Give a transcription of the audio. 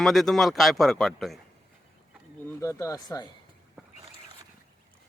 मध्ये तुम्हाला काय फरक वाटतोय? बुंदा तर असा आहे.